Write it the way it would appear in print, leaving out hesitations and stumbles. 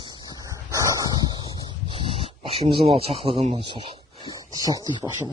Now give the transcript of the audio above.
Başımızın alçaqlığından sonra düzəltdik başımızı.